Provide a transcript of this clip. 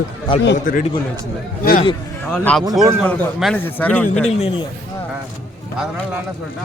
ஆள் பக்கத்து ரெடி பண்ணி வச்சிருந்தேன். Phone manager sir. அதனால நான் என்ன சொல்லிட்டேன்.